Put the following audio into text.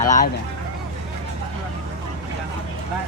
ลายเนี่ย